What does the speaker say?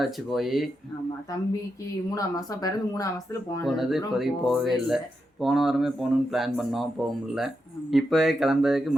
ஆச்சு போய். ஆமா, தம்பிக்கு 3ஆம் மாசம் பிறந்து 3ஆம் மாசத்துல போனது. போனது இப்போதைக்கு போகவே இல்லை. போன வாரமே போகணும்னு பிளான் பண்ணோம், போக முடியல. இப்போ கிளம்புறதுக்கு.